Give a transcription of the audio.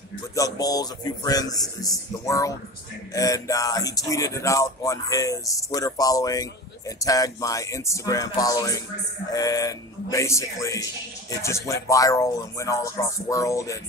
with Doug Boles, a few friends, the world, and he tweeted it out on his Twitter following and tagged my Instagram following, and basically it just went viral and went all across the world. And